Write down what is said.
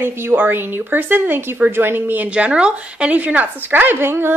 If you are a new person, thank you for joining me in general. And if you're not subscribing,